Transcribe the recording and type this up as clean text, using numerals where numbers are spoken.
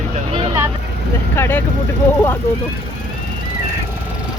കടയൊക്കെ പൂട്ടി പോവാ തോന്നുന്നു.